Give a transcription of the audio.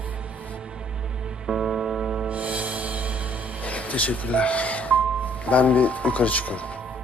Teşekkürler. Ben bir yukarı çıkıyorum.